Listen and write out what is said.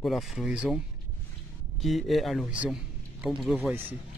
La floraison qui est à l'horizon, comme vous pouvez voir ici.